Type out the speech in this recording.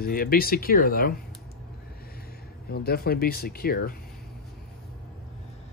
It'll be secure though. It'll definitely be secure.